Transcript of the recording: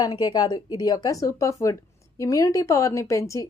దానికే కాదు, ఇది ఒక super food. Immunity పవర్ని పెంచి.